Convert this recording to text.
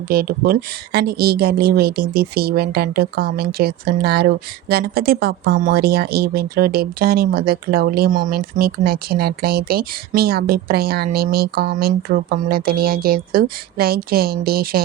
Beautiful and eagerly waiting this event అంటూ comment చేస్తున్నారు. గణపతి బప్పా మోరియా ఈవెంట్లో డెబ్జానీ మోదక్ లవ్లీ మూమెంట్స్ మీకు నచ్చినట్లయితే మీ అభిప్రాయాన్ని మీ కామెంట్ రూపంలో తెలియజేస్తూ లైక్ చేయండి, షేర్.